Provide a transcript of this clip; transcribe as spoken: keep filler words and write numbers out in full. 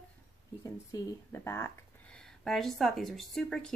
You can see the back. But I just thought these were super cute.